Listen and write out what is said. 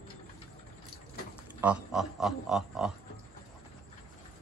Ah ah ah ah ah.